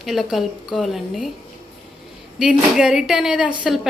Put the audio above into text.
ఇలా కలుపుకోవాలండి. దీనికి గరిటె అనేది అస్సలు.